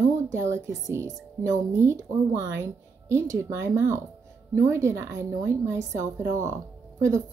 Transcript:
No delicacies, no meat or wine entered my mouth, nor did I anoint myself at all. For the